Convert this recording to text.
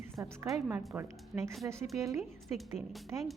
Subscribe ಮಾಡ್ಕೊಳ್ಳಿ. Next ರೆಸಿಪಿಯಲ್ಲಿ ಸಿಗ್ತೀನಿ. Thank.